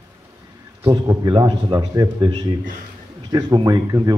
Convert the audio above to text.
Toți copilașii să-l aștepte și știți cum e, când e